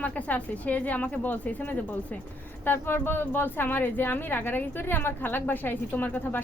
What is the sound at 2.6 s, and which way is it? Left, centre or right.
Speech, left.